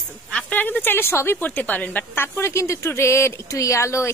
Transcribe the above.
আপনারা কিন্তু চাইলে সবই পরতে পারবেন, বাট তারপরে কিন্তু একটু রেড, একটু ইয়েলো।